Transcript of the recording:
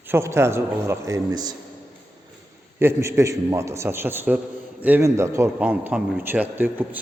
Çox təcili olaraq evimiz 75 min manata satışa çıxıb. Evin də torpağın tam mülkiyyətdir.